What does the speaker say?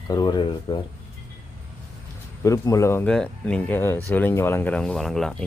கருவறையில் இருக்கார். விருப்பம் உள்ளவங்க நீங்கள் சிவலிங்கம் வழங்குறவங்க வழங்கலாம்.